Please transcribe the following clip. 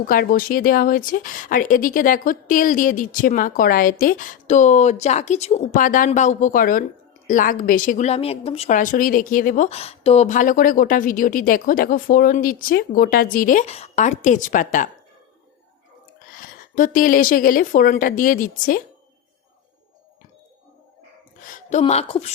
Cooker বসিয়ে দেওয়া হয়েছে। আর এদিকে দেখো তেল দিয়ে দিচ্ছে মা কড়াইতে। তো যা কিছু উপাদান বা উপকরণ লাগবে সেগুলো আমি একদম সরাসরি দেখিয়ে দেবো, তো ভালো করে গোটা ভিডিওটি দেখো। দেখো ফোড়ন দিচ্ছে গোটা জিরে আর তেজপাতা। তো তেল এসে গেলে ফোড়নটা দিয়ে দিচ্ছে। তো মা খুব